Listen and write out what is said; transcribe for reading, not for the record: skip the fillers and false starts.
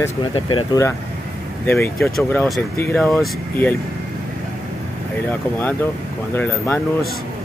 Con una temperatura de 28 grados centígrados y ahí le va acomodando, acomodándole las manos.